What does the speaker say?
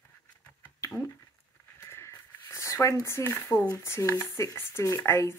20, 40, 60, 80.